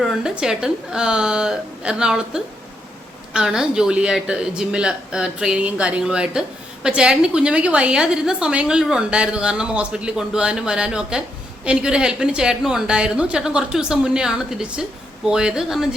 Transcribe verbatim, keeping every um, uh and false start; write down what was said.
ഉണ്ട്. ചേട്ടൻ ആ, എറണാകുളത്ത് ആണ് ജോലിയായിട്ട്, ജിമ്മിൽ ട്രെയിനിങ്ങും കാര്യങ്ങളുമായിട്ട്. അപ്പം ചേട്ടന് കുഞ്ഞമ്മയ്ക്ക് വയ്യാതിരുന്ന സമയങ്ങളിൽ ഇവിടെ ഉണ്ടായിരുന്നു. കാരണം ഹോസ്പിറ്റലിൽ കൊണ്ടുപോകാനും വരാനും ഒക്കെ എനിക്കൊരു ഹെൽപ്പിന് ചേട്ടനും ഉണ്ടായിരുന്നു. ചേട്ടൻ കുറച്ച് ദിവസം മുന്നേ ആണ് തിരിച്ച് പോയത്. കാരണം.